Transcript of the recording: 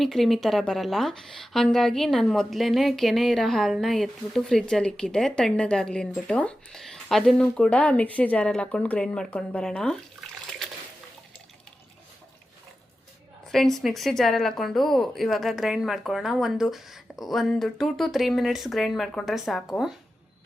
Creamy ಥರ ಬರಲ್ಲ. ಹಾಗಾಗಿ ನಾನು ಮೊದಲೇ ಕೆನೆ ಇರೋ ಹಾಲನ್ನ ಎತ್ಬಿಟ್ಟು ಫ್ರಿಜ್ಜಲ್ಲಿ ಇಕ್ಕಿದ್ದೆ ತಣ್ಣಗಾಗಲಿ ಅಂದ್ಬಿಟ್ಟು. ಅದನ್ನು ಕೂಡ ಮಿಕ್ಸಿ ಜಾರಲ್ಲಿ ಹಾಕ್ಕೊಂಡು ಗ್ರೈಂಡ್ ಮಾಡ್ಕೊಂಡು ಬರೋಣ. ಫ್ರೆಂಡ್ಸ್, ಮಿಕ್ಸಿ ಜಾರಲ್ಲಿ ಹಾಕ್ಕೊಂಡು ಇವಾಗ ಗ್ರೈಂಡ್ ಮಾಡ್ಕೊಳ್ಳೋಣ. ಒಂದು 2 to 3 minutes grind ಮಾಡಿಕೊಂಡ್ರೆ ಸಾಕು.